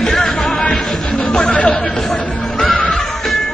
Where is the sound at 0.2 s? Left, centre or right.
Left.